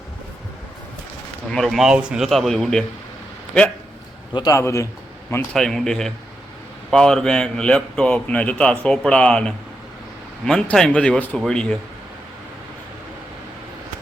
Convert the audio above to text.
અમારું માઉસ ને જોતા બધું ઉડે, એ જોતા બધું મન થાય ઉડે છે. પાવર બેંક ને લેપટોપ ને જોતા ચોપડા ને મન થાય બધી વસ્તુ પડી છે.